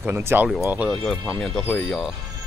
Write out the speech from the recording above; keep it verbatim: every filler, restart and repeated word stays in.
可能交流啊，或者各方面都会有。